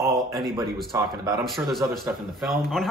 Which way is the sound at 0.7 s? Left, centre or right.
Centre.